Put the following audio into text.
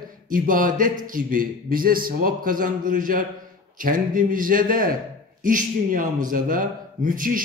İbadet gibi bize sevap kazandıracak, kendimize de iş dünyamıza da müthiş.